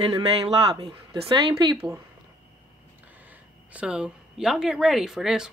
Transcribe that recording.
In the main lobby. The same people. So, y'all get ready for this.